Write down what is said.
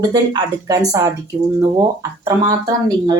കൂടുതൽ അടുക്കാൻ സാധിക്കുന്നുവോ അത്രമാത്രം നിങ്ങൾ.